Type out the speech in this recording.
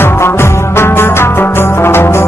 (no speech)